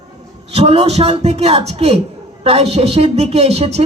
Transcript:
16 সাল থেকে আজকে প্রায় শেষের দিকে এসেছে।